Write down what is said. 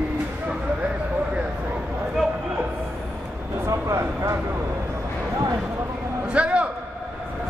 110, qual que é essa aí? Só pra cá, viu? Rogério!